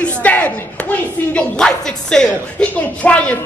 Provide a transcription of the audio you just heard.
You stagnant. We ain't seen your life excel. He gonna try and